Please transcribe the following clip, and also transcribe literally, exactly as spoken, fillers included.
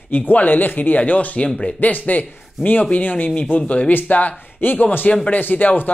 Y cuál elegiría yo, siempre desde mi opinión y mi punto de vista. Y como siempre, si te ha gustado